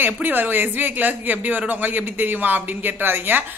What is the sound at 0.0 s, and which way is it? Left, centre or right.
Speech, right.